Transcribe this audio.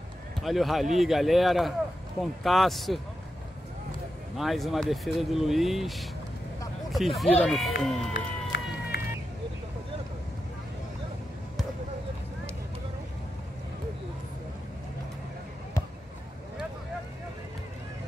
Olha o rally, galera. Pontaço. Mais uma defesa do Luiz, que vira no fundo.